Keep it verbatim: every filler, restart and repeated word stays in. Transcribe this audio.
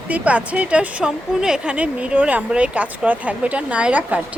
দেখতেই পাচ্ছেন, এটা সম্পূর্ণ এখানে মিরর এমব্রয়ডারি কাজ করা থাকবে। এটা নায়রা কাট।